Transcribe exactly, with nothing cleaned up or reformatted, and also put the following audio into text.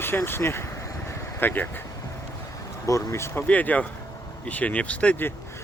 Miesięcznie, tak jak burmistrz powiedział i się nie wstydzi.